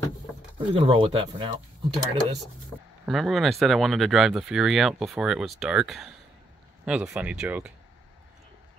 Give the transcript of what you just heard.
We're just gonna roll with that for now. I'm tired of this. Remember when I said I wanted to drive the Fury out before it was dark? That was a funny joke.